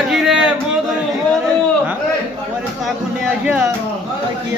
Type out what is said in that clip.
কি রে মধু মধু। পরে চাকু নিয়ে আসিয়া। কি?